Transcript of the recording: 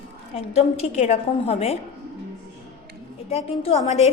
একদম ঠিক এরকম হবে। এটা কিন্তু আমাদের।